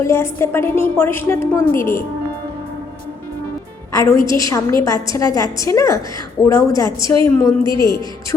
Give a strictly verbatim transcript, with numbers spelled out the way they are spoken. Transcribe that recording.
চলে আসতে পারেন এই পরেশনাথ মন্দিরে। আর ওই যে সামনে বাচ্চারা যাচ্ছে না, ওরাও যাচ্ছে ওই মন্দিরে।